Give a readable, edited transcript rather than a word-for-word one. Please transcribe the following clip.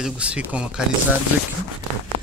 Ficam localizados aqui.